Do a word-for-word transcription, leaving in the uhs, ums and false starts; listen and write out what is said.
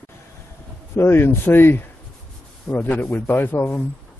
So you can see where I did it with both of them.